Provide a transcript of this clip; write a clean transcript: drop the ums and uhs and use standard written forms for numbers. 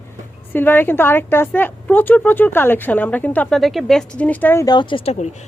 সিলভারে কিন্তু আরেকটা আছে। প্রচুর প্রচুর কালেকশন, আমরা কিন্তু আপনাদেরকে বেস্ট জিনিসটাই দেওয়ার চেষ্টা করি।